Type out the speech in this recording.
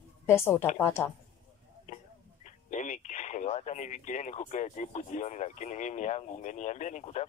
Pesa utapata. Mimi wacha nifikirie nikupee jibu jioni, lakini mimi yangu ungeniambia nikutafutie.